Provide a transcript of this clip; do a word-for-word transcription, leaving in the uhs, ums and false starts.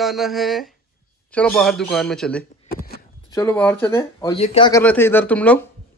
आना है, चलो बाहर दुकान में चले, चलो बाहर चले। और ये क्या कर रहे थे इधर तुम लोग?